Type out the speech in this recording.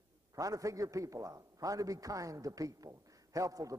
Trying to figure people out, trying to be kind to people, helpful to